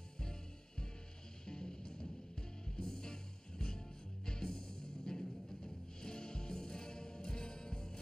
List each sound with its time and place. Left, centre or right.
0.2 s music: centre